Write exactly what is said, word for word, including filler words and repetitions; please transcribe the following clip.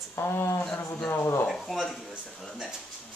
ああ、なるほどなるほど。ここまで来ましたからね。